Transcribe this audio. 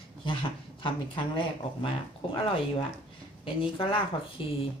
อย่าทำเป็นครั้งแรกออกมาคงอร่อยอยู่อะอันนี้ก็รากผักชี